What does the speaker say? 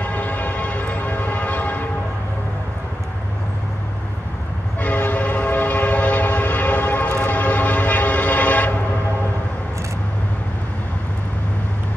(no speech)